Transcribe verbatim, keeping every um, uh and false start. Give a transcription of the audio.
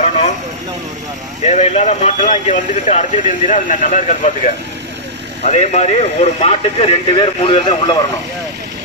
வரணும். தேவையில்லாத மாட்டெல்லாம் இங்க வந்துகிட்டு அடைச்சிக்கிட்டு இருந்தீங்கன்னா அது நல்லா இருக்காது பாத்துக்க. அதே மாதிரி ஒரு மாட்டுக்கு ரெண்டு பேர் மூணு பேர் தான் உள்ள வரணும்.